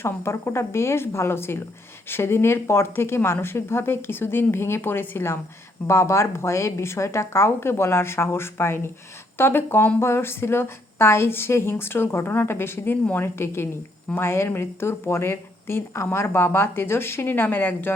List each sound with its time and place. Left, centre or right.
0.0 s a woman's voice: left